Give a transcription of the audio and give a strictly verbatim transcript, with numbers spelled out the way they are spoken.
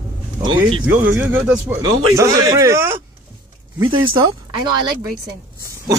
Okay, go, go, go, go. That's what. That's a Nobody's brake. Brake. Mita, you stop. I know I like brakes in.